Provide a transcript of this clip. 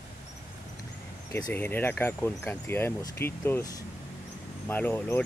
Que se genera acá con cantidad de mosquitos, malos olores.